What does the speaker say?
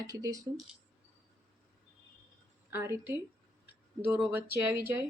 નાખી દઈશું. આ રીતે દોરો વચ્ચે આવી જાય.